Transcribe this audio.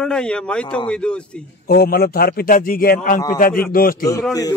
पुराना ही है, माई तो कोई दोस्त ही। ओ, मतलब थारे पिताजी के आंके पिताजी की दोस्त ही। पुरानी।